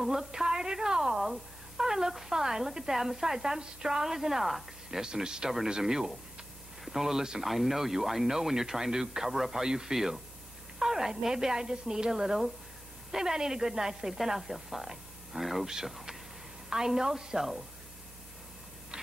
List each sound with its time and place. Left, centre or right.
0.2 s speech: centre
4.9 s a man's voice: right
13.1 s speech: centre
14.1 s speech: centre
14.9 s a sound: centre
15.6 s a woman's voice: centre